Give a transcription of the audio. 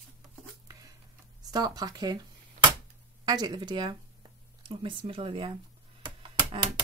Start packing, edit the video. I've missed the middle of the M.